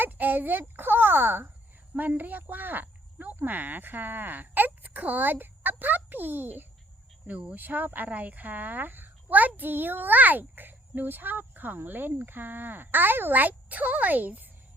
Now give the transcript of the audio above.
What is it called? มันเรียกว่า ลูกหมาค่ะ It's called a puppy. หนูชอบอะไรคะ What do you like? หนูชอบของเล่นค่ะ I like toys.